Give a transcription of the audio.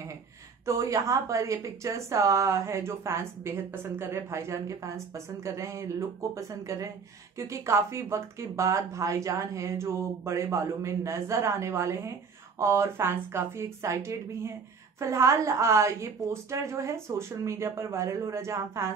हैं। तो यहाँ पर ये पिक्चर्स है जो फैंस बेहद पसंद कर रहे हैं, भाईजान के फैंस पसंद कर रहे हैं, लुक को पसंद कर रहे हैं, क्योंकि काफी वक्त के बाद भाईजान है जो बड़े बालों में नजर आने वाले हैं और फैंस काफी एक्साइटेड भी हैं। फिलहाल ये पोस्टर जो है सोशल मीडिया पर वायरल हो रहा है, जहां फैंस।